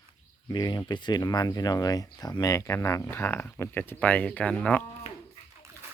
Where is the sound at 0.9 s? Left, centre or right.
Left.